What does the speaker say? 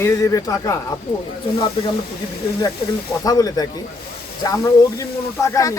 মেরে দেবে টাকা আপু, এর জন্য আপনাকে আমরা প্রতি ভিডিওতে একটা কিন্তু কথা বলে থাকি যে আমরা অগ্রিম কোনো টাকা নিই।